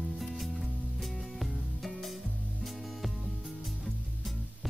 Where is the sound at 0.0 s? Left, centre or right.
Centre.